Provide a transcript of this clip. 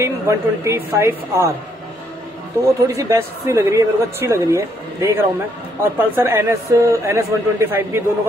125R, तो वो थोड़ी सी बेस्ट सी लग रही है मेरे को, अच्छी लग रही है, देख रहा हूँ मैं। और पल्सर NS 125 भी दोनों का।